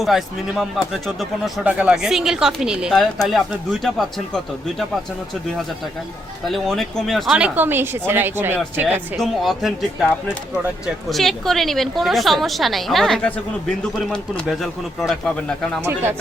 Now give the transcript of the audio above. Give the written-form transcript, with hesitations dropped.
Price minimum আপনার 1400-1500 টাকা লাগে। সিঙ্গেল কপি নিলে। তাহলে আপনি দুইটা পাচ্ছেন কত? দুইটা পাচ্ছেন হচ্ছে 2000 টাকা। তাহলে অনেক কমে আসছে। না? অনেক কমে এসেছে, অনেক কমে আসছে। ঠিক আছে। একদম অথেন্টিকটা আপনি প্রোডাক্ট চেক করে নেবেন। চেক করে নেবেন, কোনো ঠিক আছে? সমস্যা নাই। হ্যাঁ, আমাদের কাছে কোনো বিন্দু পরিমাণ কোনো ভেজাল কোনো প্রোডাক্ট পাবেন না, কারণ আমাদের আছে।